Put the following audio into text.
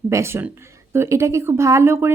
বেসন। তো এটাকে খুব ভালো করে